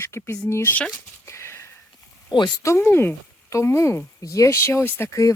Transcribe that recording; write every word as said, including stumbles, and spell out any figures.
Трішки пізніше. Ось тому, тому є ще ось такий.